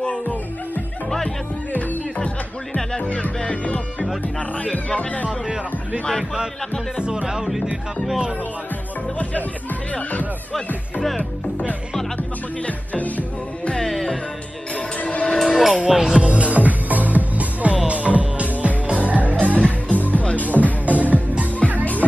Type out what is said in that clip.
واو واو يا سيدي، اش غتقول لنا على هاد اللعبة هادي؟ وربي قول لنا الرأي ديالك على هاد خطيرة، اللي تيخاف من السرعة واللي تيخاف من يجربها. واش جاتك هي؟ واش بزاف بزاف والله العظيم اخوتي لا بزاف. واو واو واو.